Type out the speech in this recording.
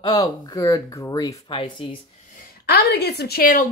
Oh, good grief, Pisces. I'm going to get some channeled